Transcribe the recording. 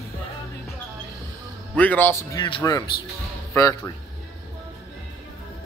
We got awesome huge rims, factory.